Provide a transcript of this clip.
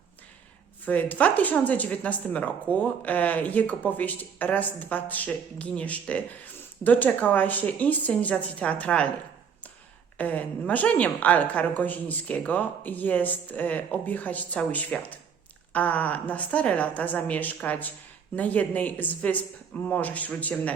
W 2019 roku jego powieść Raz, dwa, trzy, giniesz ty doczekała się inscenizacji teatralnej. Marzeniem Alka Rogozińskiego jest objechać cały świat, a na stare lata zamieszkać na jednej z wysp Morza Śródziemnego.